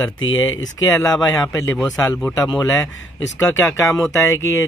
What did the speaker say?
करती है। इसके अलावा यहाँ पे लिवोसाल्बुटामोल है, इसका क्या काम होता है कि ये